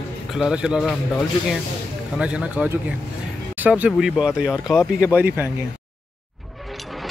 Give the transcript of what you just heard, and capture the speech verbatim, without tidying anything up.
खलारा शलारा हम डाल चुके हैं, खाना शाना खा चुके हैं। सबसे बुरी बात है यार, खा पी के बाहर ही फेंक गए हैं।